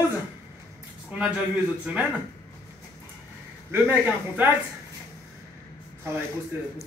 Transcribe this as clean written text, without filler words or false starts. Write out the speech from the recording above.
Ce qu'on a déjà vu les autres semaines. Le mec a un contact, travail.